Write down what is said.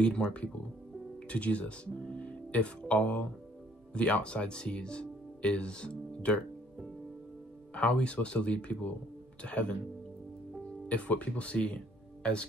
Lead more people to Jesus if all the outside sees is dirt? How are we supposed to lead people to heaven if what people see as